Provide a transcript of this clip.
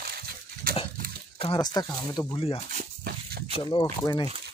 कहाँ रास्ता कहाँ, मैं तो भूल गया। चलो कोई नहीं।